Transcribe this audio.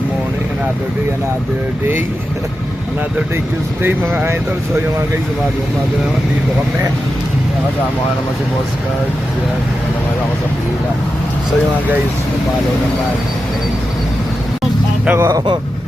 Morning, another day, another day. Another day, Tuesday, mga idol. So yung mga guys, umaga-umaga naman dito kami. Nakasama ka naman si Boss Card. Yan, naman ako sa pila. So yung mga guys, napalo naman. Okay. Ako.